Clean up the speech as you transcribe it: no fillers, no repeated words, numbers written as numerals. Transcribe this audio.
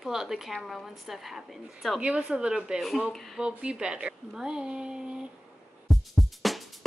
Pull out the camera when stuff happens. So give us a little bit. We'll be better. Bye.